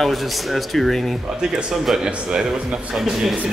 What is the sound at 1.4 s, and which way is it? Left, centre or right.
A man's voice, centre.